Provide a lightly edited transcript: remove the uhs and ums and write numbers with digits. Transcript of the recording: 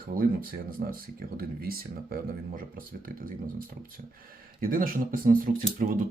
Хвилину, це я не знаю, скільки, годин 8, напевно, він може просвітити згідно з інструкцією. Єдине, що написано в інструкції з приводу